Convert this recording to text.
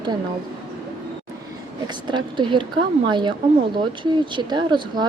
Екстракт огірка має омолоджуючі та розглажуючі.